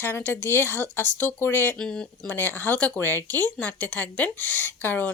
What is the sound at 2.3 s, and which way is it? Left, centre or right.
A woman's voice, left.